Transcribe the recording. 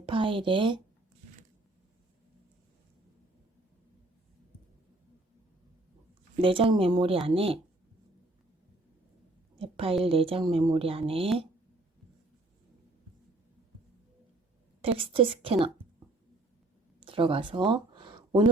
파일에 내장 메모리 안에, 내 파일 내장 메모리 안에 텍스트 스캐너 들어가서 오늘.